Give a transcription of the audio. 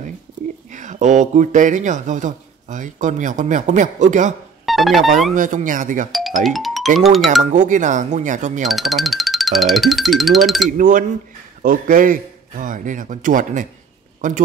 Đấy. Ồ, cute đấy nhở. Rồi rồi. Đấy, con mèo, con mèo, con mèo. Ơ kìa. Con mèo vào trong nhà gì kìa. Đấy, cái ngôi nhà bằng gỗ kia là ngôi nhà cho mèo các bạn ơi. Đấy, xịn luôn, xịn luôn. Ok. Rồi, đây là con chuột này. Con chuột.